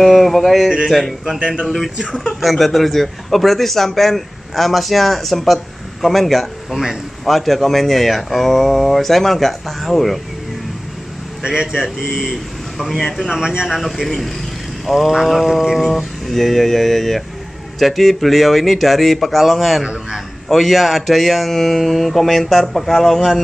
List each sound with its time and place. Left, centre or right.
0.0 s a man's voice: centre
2.0 s speech: centre
2.4 s a man's voice: centre
11.4 s a man's voice: centre
13.7 s a man's voice: centre
19.8 s a man's voice: right
20.4 s a man's voice: centre